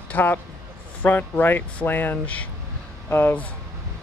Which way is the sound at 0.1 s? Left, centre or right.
Left.